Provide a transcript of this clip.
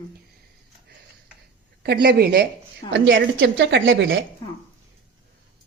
ಕಡಲೆಬೇಳೆ 1-2 ಚಮಚ ಕಡಲೆಬೇಳೆ.